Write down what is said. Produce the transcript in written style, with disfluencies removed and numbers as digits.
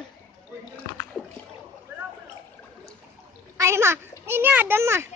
Ayo, Ma. Ini ada, Ma.